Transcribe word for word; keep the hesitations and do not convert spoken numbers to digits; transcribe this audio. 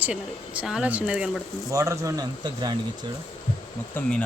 చిన్నది, చాలా చిన్నది కనబడుతుంది. బార్డర్ చూడండి ఎంత గ్రాండ్గా ఇచ్చాడు మొత్తం మీనా.